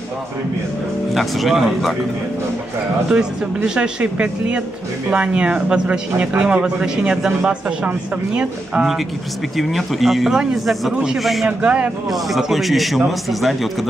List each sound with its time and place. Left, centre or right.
1.1 s a man's voice: centre
3.1 s a man's voice: centre
9.6 s a man's voice: centre
10.9 s speech: centre
11.1 s a man's voice: centre
11.4 s a man's voice: centre
12.1 s a man's voice: centre